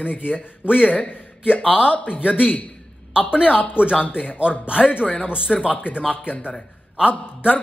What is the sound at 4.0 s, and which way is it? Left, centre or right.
Speech, left.